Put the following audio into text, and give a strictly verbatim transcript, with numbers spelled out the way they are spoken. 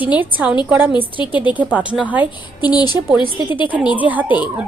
টিনের ছাউনি করা মিস্ত্রিকে দেখে পাঠানো হয়। তিনি এসে পরিস্থিতি দেখে নিজে হাতে।